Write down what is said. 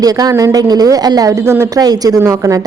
Video കാണുന്നുണ്ടെങ്കിൽ എല്ലാവരും ഇതൊന്ന് ട്രൈ ചെയ്ത് നോക്കണം.